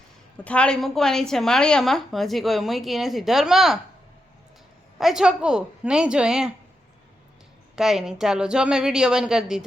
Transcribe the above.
થાળી મૂકવાની છે માળિયામાં, હજી કોઈ મૂકી નથી. ધર્મ, આ છોકું નહીં જો હે, કાંઈ નહીં. ચાલો, જો મેં વિડીયો બંધ કરી દીધો.